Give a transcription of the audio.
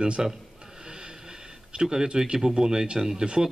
Din sat. Știu că aveți o echipă bună aici de fotbal.